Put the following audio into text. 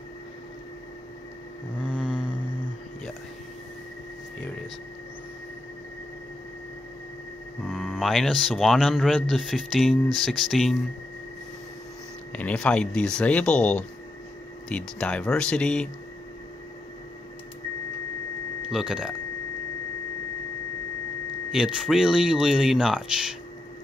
Yeah, here it is. Minus 115, 16. And if I disable the diversity, look at that. It really, really notch.